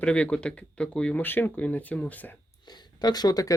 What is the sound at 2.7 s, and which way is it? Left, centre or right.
Speech, left.